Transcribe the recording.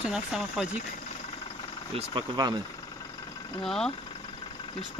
Nasz samochodzik. Już spakowany. No, już.